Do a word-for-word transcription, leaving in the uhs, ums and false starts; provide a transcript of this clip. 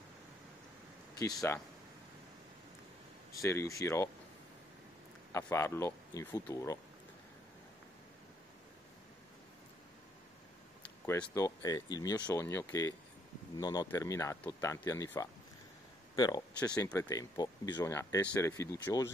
Chissà se riuscirò a farlo in futuro. Questo è il mio sogno che non ho terminato tanti anni fa. Però c'è sempre tempo, bisogna essere fiduciosi.